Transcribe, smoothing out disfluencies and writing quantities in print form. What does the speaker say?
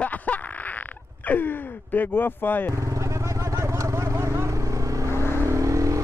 Pegou a faia. Vai, vai, vai, vai, bora, bora, bora, bora.